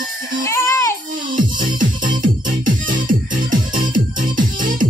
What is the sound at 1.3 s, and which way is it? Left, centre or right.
Music, right.